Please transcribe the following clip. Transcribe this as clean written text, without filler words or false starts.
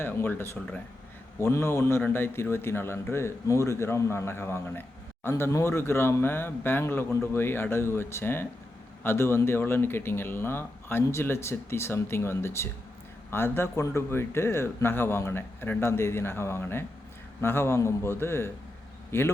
உங்கள்கிட்ட சொல்கிறேன். 1/1/2024 அன்று 100 கிராம் நான் நகை வாங்கினேன். அந்த 100 கிராமை பேங்கில் கொண்டு போய் அடகு வச்சேன். அது வந்து எவ்வளோன்னு கேட்டிங்கன்னா 5 லட்சத்தி சம்திங் வந்துச்சு. அதை கொண்டு போயிட்டு நகை வாங்கினேன். 2ஆம் தேதி நகை வாங்கினேன். நகை வாங்கும்போது.